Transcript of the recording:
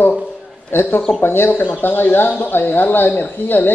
Estos compañeros que nos están ayudando a llegar la energía eléctrica.